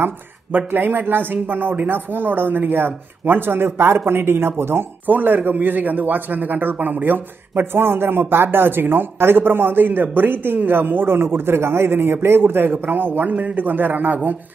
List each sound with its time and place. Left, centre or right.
0.0 s speech: right
5.0 s a man's voice: right
11.1 s speech: right